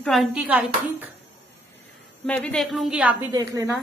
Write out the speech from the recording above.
20 का I think. मैं भी देख लूंगी, आप भी देख लेना।